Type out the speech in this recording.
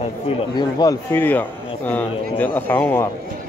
ديال فالفيليا ديال الأخ عمر.